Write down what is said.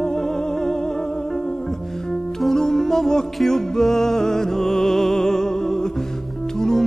Tu nun me vuò cchiù bene, tu nun.